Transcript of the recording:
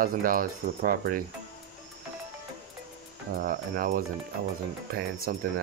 $1,000 for the property, and I wasn't paying something that